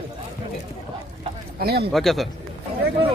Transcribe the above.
Okay sir.